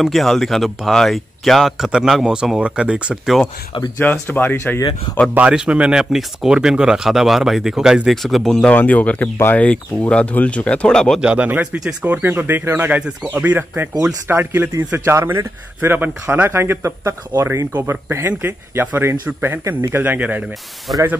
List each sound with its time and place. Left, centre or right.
0.0 s speech: centre
4.0 s speech: left
5.5 s speech: centre
8.7 s speech: centre
11.1 s a man's voice: centre; by 17.6 s right
17.7 s a man's voice: right